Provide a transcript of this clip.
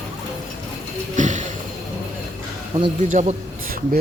অনেকদিন যাবৎ।